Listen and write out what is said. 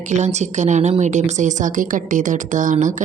Kilo ചിക്കനാണ് medium സൈസാക്കി cut ചെയ്തെടുത്തതാണ്.